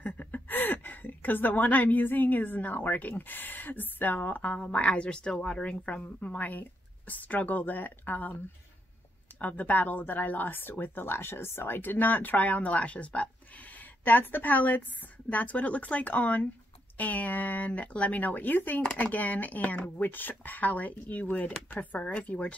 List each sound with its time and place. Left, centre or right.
0.0 s gasp: left
0.5 s speech: left
9.4 s speech: left